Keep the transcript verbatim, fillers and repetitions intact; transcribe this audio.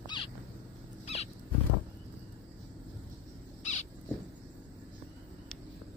(no speech)